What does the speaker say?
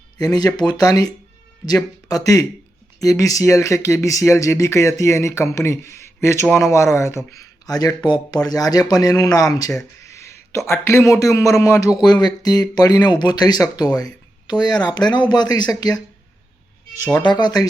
એની જે પોતાની જે હતી એબીસીએલ કે કેબીસીએલ જે બી કંઈ હતી એની કંપની વેચવાનો વારો આવ્યો હતો. આજે ટોપ પર છે, આજે પણ એનું નામ છે. તો આટલી મોટી ઉંમરમાં જો કોઈ વ્યક્તિ પડીને ઊભો થઈ શકતો હોય તો યાર, આપણે ના ઊભા થઈ શકીએ? 100% થઈ.